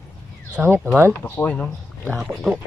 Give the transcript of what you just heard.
Sangit naman. Dako ay no. Dapat to.